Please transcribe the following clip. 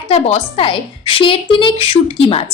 একটা বস্তায় সের তিনেক শুটকি মাছ।